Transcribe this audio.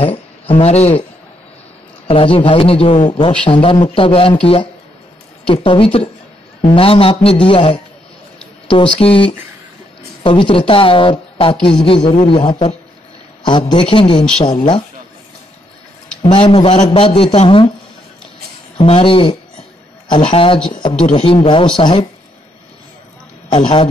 है। हमारे राजे भाई ने जो बहुत शानदार नुक्ता बयान किया कि पवित्र नाम आपने दिया है तो उसकी पवित्रता और पाकीज़गी ज़रूर यहाँ पर आप देखेंगे इंशाअल्लाह। मैं मुबारकबाद देता हूँ हमारे अलहाज अब्दुल रहीम राव साहब, अलहाज।